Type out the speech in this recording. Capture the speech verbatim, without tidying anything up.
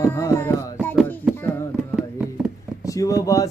महाराष्ट्राची शान आहे. शिवबा.